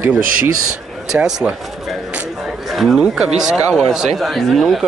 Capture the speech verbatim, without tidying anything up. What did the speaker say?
X Tesla. Nunca vi esse carro antes, hein? Nunca.